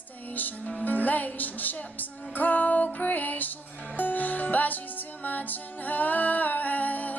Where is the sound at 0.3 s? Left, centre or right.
Left.